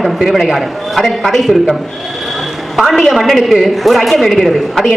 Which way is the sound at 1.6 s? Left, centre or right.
Centre.